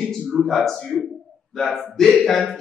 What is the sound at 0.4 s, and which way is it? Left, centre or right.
Speech, centre.